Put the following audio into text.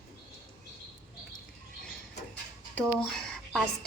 তো 5টা।